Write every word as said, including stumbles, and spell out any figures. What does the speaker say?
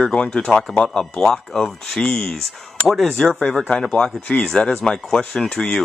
We're going to talk about a block of cheese. What is your favorite kind of block of cheese? That is my question to you.